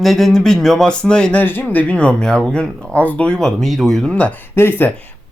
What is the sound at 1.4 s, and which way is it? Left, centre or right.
Speech, left.